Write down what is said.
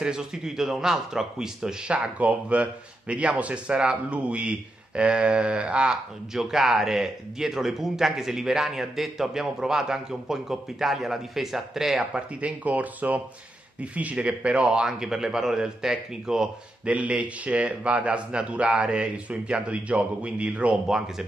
Sostituito da un altro acquisto, Shakov. Vediamo se sarà lui a giocare dietro le punte, anche se Liverani ha detto abbiamo provato anche un po' in Coppa Italia la difesa a 3 a partita in corso. Difficile che però, anche per le parole del tecnico del Lecce, vada a snaturare il suo impianto di gioco, quindi il rombo, anche se